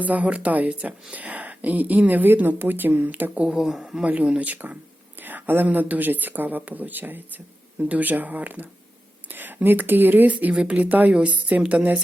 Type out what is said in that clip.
Загортаються. І не видно потім такого малюночка. Але вона дуже цікава виходить, дуже гарна. Нитки ірис і виплітаю ось цим тонесеньким.